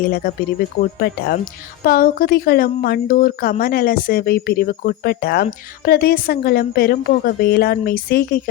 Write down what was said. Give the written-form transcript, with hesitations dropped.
செயலக பிரிவுக்கு உட்பட்ட பகுதிகளும் மண்டூர் கமநல சேவை பிரிவுக்குட்பட்ட பிரதேசங்களும் பெரும்போக வேளாண்மை செய்கைகள்.